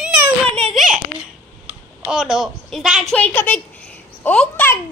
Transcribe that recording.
No one is it. Oh no, is that train coming? Oh my